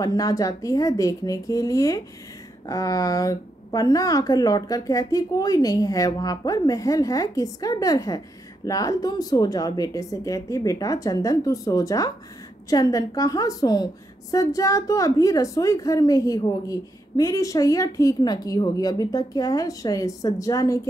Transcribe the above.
पन्ना जाती है देखने के लिए। पन्ना आकर लौटकर कहती कोई नहीं है वहाँ पर, महल है, किसका डर है। लाल तुम सो जाओ। बेटे से कहती है बेटा चंदन तू सो जा। चंदन कहाँ सोऊं, सज्जा तो अभी रसोई घर में ही होगी, मेरी शैया ठीक न की होगी। अभी तक क्या है, सज्जा ने।